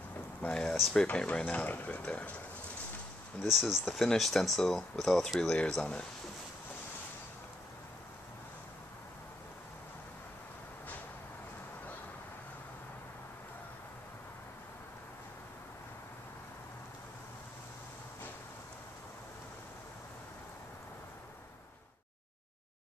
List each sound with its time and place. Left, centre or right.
0.4 s speech: centre
3.4 s speech: centre